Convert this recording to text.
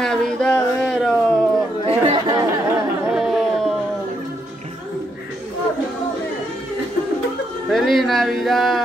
Navidad, Vero. Oh, oh, oh, oh. Feliz Navidad.